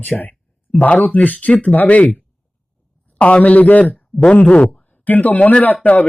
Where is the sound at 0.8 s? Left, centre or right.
Left.